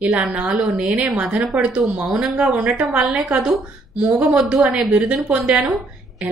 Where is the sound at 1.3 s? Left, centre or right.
Right.